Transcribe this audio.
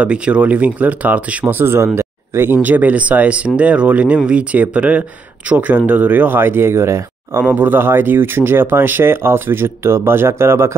Tabii ki Roelly Winklaar tartışmasız önde. Ve ince beli sayesinde Roelly'nin V-taper'ı çok önde duruyor Heidi'ye göre. Ama burada Heidi'yi üçüncü yapan şey alt vücuttu. Bacaklara bakar.